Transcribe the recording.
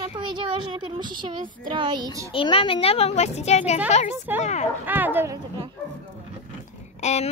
Powiedziała, że najpierw musi się wystroić. I mamy nową właścicielkę Horse Club. A, dobra, dobra.